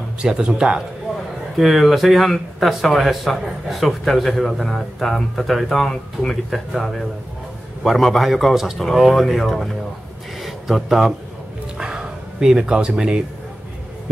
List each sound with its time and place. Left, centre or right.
0.2 s speech: centre
1.6 s a man's voice: centre
11.8 s bow-wow: centre